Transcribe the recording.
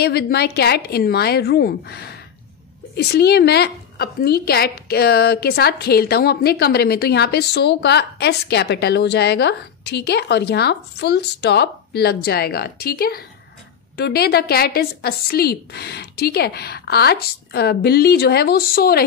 With my cat in my room, इसलिए मैं अपनी कैट के साथ खेलता हूँ अपने कमरे में। तो यहाँ पे सो का एस कैपिटल हो जाएगा, ठीक है, और यहाँ फुल स्टॉप लग जाएगा, ठीक है। Today the cat is asleep, ठीक है, आज बिल्ली जो है वो सो रही।